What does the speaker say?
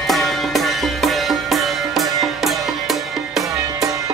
(no speech)